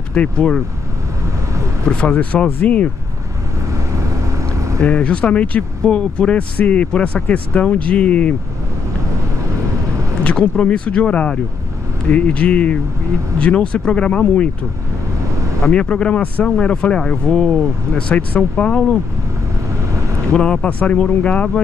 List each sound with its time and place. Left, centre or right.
0.1 s speech: centre
1.2 s vehicle: right
1.9 s speech: centre
3.7 s vehicle: right
4.8 s speech: centre
10.5 s speech: centre
19.8 s vehicle: right
20.3 s speech: centre